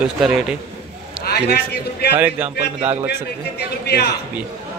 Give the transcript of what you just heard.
इसका रेट है, ये देख सकते हैं। हर एग्जाम्पल में दाग लग सकते हैं, देख सकते हैं।